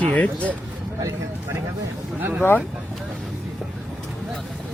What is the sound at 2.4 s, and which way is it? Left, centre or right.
Speech, left.